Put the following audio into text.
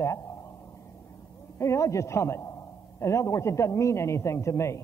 That. I just hum it. In other words, it doesn't mean anything to me.